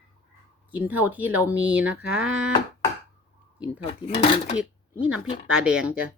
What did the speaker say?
กินเท่าที่เรามีนะคะ กินเท่าที่มีน้ำพริก มีน้ำพริกตาแดงจ้ะ